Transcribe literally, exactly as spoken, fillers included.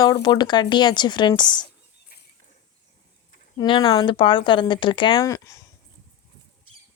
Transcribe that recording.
தவிடு போட்டு கட்டியாச்சு ஃப்ரெண்ட்ஸ். இன்னும் நான் வந்து பால் கறந்துட்டுருக்கேன்.